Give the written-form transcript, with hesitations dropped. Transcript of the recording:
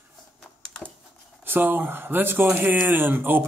So let's go ahead and open.